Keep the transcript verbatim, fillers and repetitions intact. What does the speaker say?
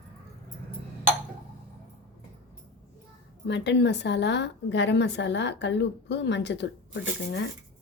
Mutton masala, garam masala, கல் உப்பு, மஞ்சத்தூள் போட்டுக்கோங்க.